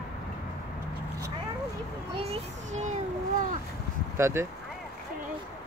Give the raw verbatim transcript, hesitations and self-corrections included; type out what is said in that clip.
Tady.